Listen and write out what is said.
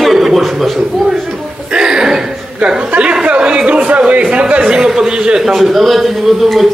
Больше машин. Как? Легковые, грузовые, к магазину подъезжают. Там. Слушай, давайте не выдумывать.